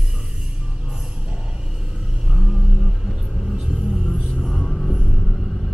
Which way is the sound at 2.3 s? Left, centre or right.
Centre.